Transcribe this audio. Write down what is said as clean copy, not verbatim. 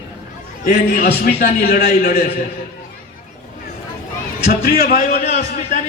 એની અસ્મિતાની લડાઈ લડે છે. ક્ષત્રિય ભાઈઓને અસ્મિતાની.